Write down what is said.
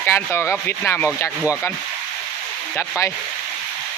การต่อครับวิทน้ำออกจากบวกกัน จัดไป